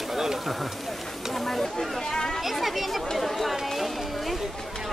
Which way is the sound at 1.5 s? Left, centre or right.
Centre.